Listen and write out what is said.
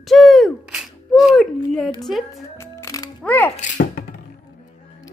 2, 1, let it rip.